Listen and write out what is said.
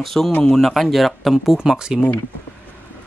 Langsung menggunakan jarak tempuh maksimum.